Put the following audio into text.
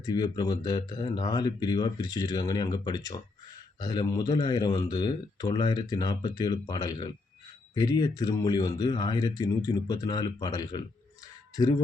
திவ்ய பிரபந்தத்தை 4 பிரிவாக பிரித்து வச்சுருக்காங்கன்னு அங்கே படித்தோம். அதில் முதலாயிரம் வந்து 947 பாடல்கள், பெரிய திருமொழி வந்து 1134 பாடல்கள்.